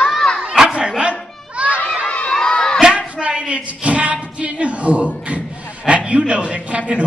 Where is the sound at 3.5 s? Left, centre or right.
Right.